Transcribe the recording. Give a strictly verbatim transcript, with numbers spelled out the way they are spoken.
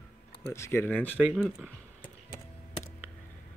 Let's get an end statement.